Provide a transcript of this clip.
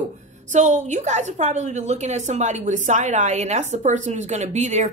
So you guys have probably been looking at somebody with a side eye, and that's the person who's going to be there.